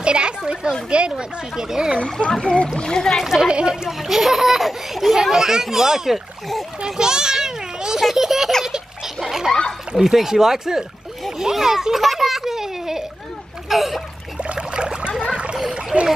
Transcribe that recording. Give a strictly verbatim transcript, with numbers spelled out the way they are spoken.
It actually feels good once you get in. I think you like it. Do you think she likes it? Yeah, she likes it.